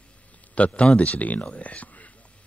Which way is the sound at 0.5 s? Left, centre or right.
Left.